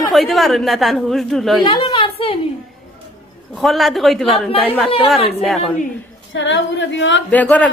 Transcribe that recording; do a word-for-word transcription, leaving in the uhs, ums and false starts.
কইতে পারেন না, তান হুশ ঢুলই খোলাতে কইতে পারেন, তাই মারতে পারেন না এখন। বেগর।